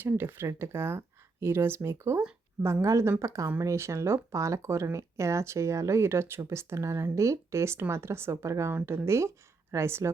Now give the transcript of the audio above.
డిఫరెంట్గా ఈరోజు మీకు బంగాళదుంప కాంబినేషన్లో పాలకూరని ఎలా చేయాలో ఈరోజు చూపిస్తున్నానండి. టేస్ట్ మాత్రం సూపర్గా ఉంటుంది. రైస్లో.